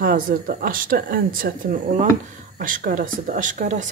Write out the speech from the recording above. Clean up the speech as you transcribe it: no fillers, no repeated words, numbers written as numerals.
Hazırdır. Aşda ən çətin olan aşqarasıdır. Aşqarası.